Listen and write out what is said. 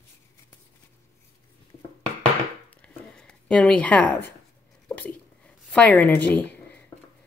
And we have, oopsie, Fire Energy.